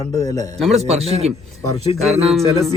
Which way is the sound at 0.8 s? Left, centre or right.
Right.